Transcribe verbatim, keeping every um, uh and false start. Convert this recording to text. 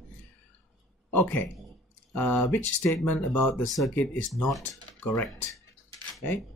Okay, uh, which statement about the circuit is not correct? Okay.